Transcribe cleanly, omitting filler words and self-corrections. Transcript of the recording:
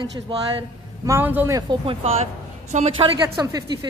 Inches wide. My one's only a 4.5. So I'm gonna try to get some 50-50.